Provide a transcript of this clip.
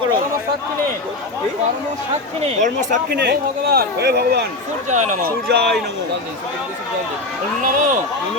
কর্মসাক্ষিণে, কর্মসাক্ষিণে, কর্মসাক্ষিণে। হে ভগবান, হে ভগবান, সূর্যায় নমঃ। সূর্যায় নমঃ। জল দিন, সূর্যের উদ্দেশ্যে জল দিন। ওম নমো। নমো।